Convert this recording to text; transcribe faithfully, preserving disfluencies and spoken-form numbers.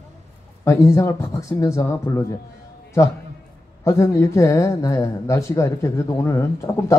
아, 인상을 팍팍 쓰면서 불러줘. 자, 하여튼 이렇게 네, 날씨가 이렇게 그래도 오늘 조금 따.